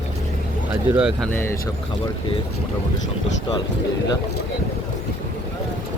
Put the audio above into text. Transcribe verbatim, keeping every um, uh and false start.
হাজিরা এখানে এসব খাবার খেয়ে মোটামুটি সন্তুষ্ট, আলহামদুলিল্লাহ।